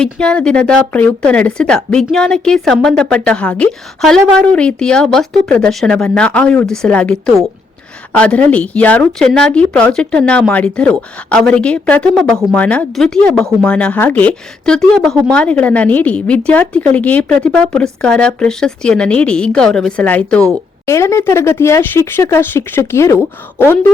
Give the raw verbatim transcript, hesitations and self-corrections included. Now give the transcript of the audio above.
ವಿಜ್ಞಾನ ದಿನದ ಪ್ರಯುಕ್ತ ನಡೆಸಿದ ವಿಜ್ಞಾನಕ್ಕೆ ಸಂಬಂಧಪಟ್ಟ ಹಾಗೆ ಹಲವಾರು ರೀತಿಯ ವಸ್ತು ಪ್ರದರ್ಶನವನ್ನ ಆಯೋಜಿಸಲಾಗಿತ್ತು. ಅದರಲ್ಲಿ ಯಾರು ಚೆನ್ನಾಗಿ ಪ್ರಾಜೆಕ್ಟ್ ಅನ್ನ ಮಾಡಿದ್ದರೋ ಅವರಿಗೆ ಪ್ರಥಮ ಬಹುಮಾನ, ದ್ವಿತೀಯ ಬಹುಮಾನ ಹಾಗೆ ತೃತೀಯ ಬಹುಮಾನಗಳನ್ನು ನೀಡಿ ವಿದ್ಯಾರ್ಥಿಗಳಿಗೆ ಪ್ರತಿಭಾ ಪುರಸ್ಕಾರ ಪ್ರಶಸ್ತಿಯನ್ನು ನೀಡಿ ಗೌರವಿಸಲಾಯಿತು. ಏಳನೇ ತರಗತಿಯ ಶಿಕ್ಷಕ ಶಿಕ್ಷಕಿಯರು ಒಂದು.